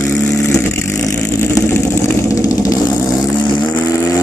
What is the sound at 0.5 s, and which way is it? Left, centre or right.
Vehicle, left.